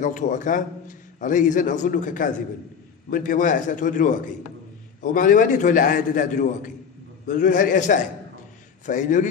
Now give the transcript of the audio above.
تۆ ئەکا ئەڵێ إذن أظنك كاذبا، من پێم وایە ئێستا تۆ درۆ ئەکەی. ئەو معنی وانیە تۆ لە ئایندەدا درۆ ئەکەی، منظور هەر ئێسایە. فإنه.